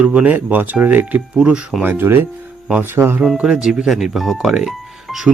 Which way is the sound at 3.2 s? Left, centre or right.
Centre.